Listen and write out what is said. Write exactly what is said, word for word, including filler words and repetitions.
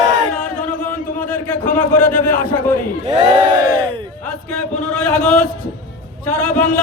বাংলার জনগণ তোমাদেরকে ক্ষমা করে দেবে আশা করি। আজকে পনেরোই আগস্ট সারা বাংলা।